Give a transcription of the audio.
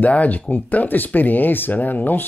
Idade, com tanta experiência, né? Não.